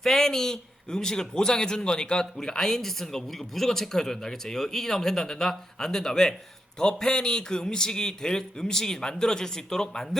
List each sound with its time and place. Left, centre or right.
0.0 s a man's voice: centre